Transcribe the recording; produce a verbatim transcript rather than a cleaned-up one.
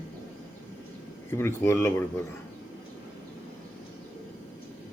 ఇప్పుడు కూరలో పడిపోదాం.